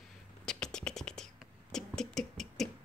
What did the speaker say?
Tick, tick, tick, tick, tick, tick, tick, tick, tick.